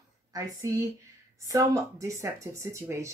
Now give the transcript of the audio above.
I see some deceptive situation.